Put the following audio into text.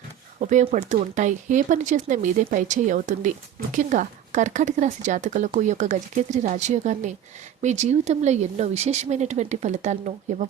ఉపయోగపడుతూ ఉంటాయి. ఏ పని చేసినా మీదే పైచేయి అవుతుంది. ముఖ్యంగా కర్కాటక రాశి జాతకులకు ఈ యొక్క గజకేసరి రాజయోగాన్ని మీ జీవితంలో ఎన్నో విశేషమైనటువంటి ఫలితాలను ఇవ్వ.